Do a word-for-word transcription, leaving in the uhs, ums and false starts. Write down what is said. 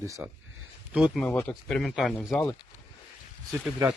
Тут ми от експериментально взяли всі підряд.